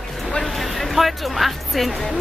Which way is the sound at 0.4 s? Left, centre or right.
Centre.